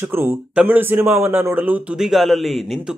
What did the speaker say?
ತಮಿಳು ಸಿನಿಮಾವನ್ನ ನೋಡಲು ತುದಿಗಾಲಲ್ಲಿ ನಿಂತು.